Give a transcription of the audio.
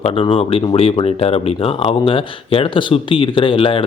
பண்ணணும் அப்படின்னு முடிவு பண்ணிட்டார் அப்படின்னா அவங்க இடத்த சுற்றி இருக்கிற எல்லா